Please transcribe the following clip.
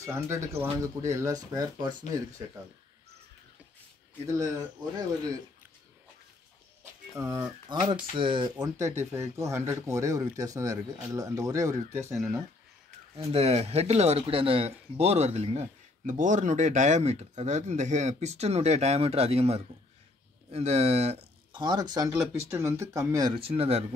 100க்கு வாங்கக்கூடிய எல்லா ஸ்பேர் பார்ட்ஸுமே இதுக்கு செட் ஆகும். இதில் ஒரே ஒரு RX 135க்கும் 100க்கும் ஒரே ஒரு வித்தியாசம் தான் இருக்குது. அதில் அந்த ஒரே ஒரு வித்தியாசம் என்னென்னா, இந்த ஹெட்டில் வரக்கூடிய அந்த போர் வருது இல்லைங்களா, இந்த போரினுடைய டயாமீட்டர், அதாவது இந்த பிஸ்டனுடைய டயாமீட்டர் அதிகமாக இருக்கும். இந்த RX 100 piston வந்து கம்மியாக இருக்கும், சின்னதாக இருக்கும்.